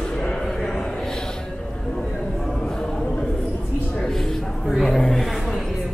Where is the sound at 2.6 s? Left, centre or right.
Centre.